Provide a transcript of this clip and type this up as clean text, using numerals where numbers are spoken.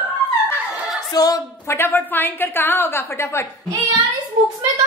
सो फटाफट फाइंड कर, कहाँ होगा फटाफट। ए यार इस बुक्स में तो।